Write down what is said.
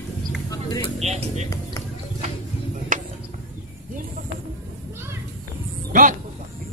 Got.